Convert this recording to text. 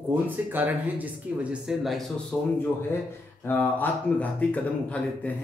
कौन से कारण हैं जिसकी वजह से लाइसोसोम जो है आत्मघाती कदम उठा लेते हैं?